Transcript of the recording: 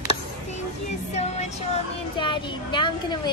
Thank you so much, Mommy and Daddy. Now I'm gonna